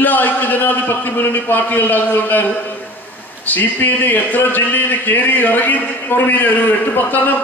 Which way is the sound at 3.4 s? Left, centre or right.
Left.